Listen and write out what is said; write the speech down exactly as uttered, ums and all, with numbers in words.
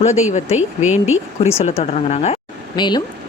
குலதெய்வத்தை வேண்டி குறி சொல்ல தொடங்குறாங்க. மேலும்.